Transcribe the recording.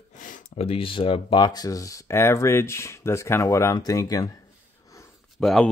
Are these boxes average? That's kind of what I'm thinking. But I